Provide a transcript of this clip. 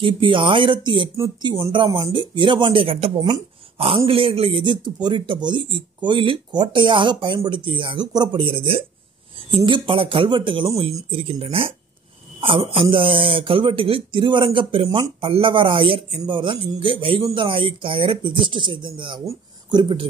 கிபி 1801ஆம் ஆண்டு வீரபாண்டிய கட்டபொம்மன் ஆங்கிலேயர்களை எதிர்த்து போரிட்ட போது இக்கோயிலில் கோட்டையாக பயன்படுத்தியதாக கூறப்படுகிறது. இங்கு பல கல்வெட்டுகளும் இருக்கின்றன. அந்த கல்வெட்டுகளில் திருவரங்க பெருமான் பல்லவராயர் என்பவர்தான் இங்கு வைகுந்த நாயகி தாயாரை பிரதிஷ்டை செய்திருந்ததாகவும் குறிப்பிட்டிருக்கிறார்.